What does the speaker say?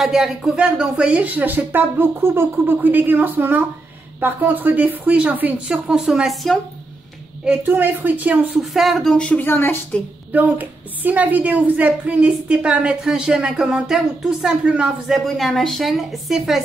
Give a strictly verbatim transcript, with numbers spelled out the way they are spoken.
Des haricots verts, donc vous voyez, je n'achète pas beaucoup, beaucoup, beaucoup de légumes en ce moment. Par contre, des fruits, j'en fais une surconsommation. Et tous mes fruitiers ont souffert, donc je suis obligée d'en acheter. Donc, si ma vidéo vous a plu, n'hésitez pas à mettre un j'aime, un commentaire ou tout simplement vous abonner à ma chaîne. C'est facile.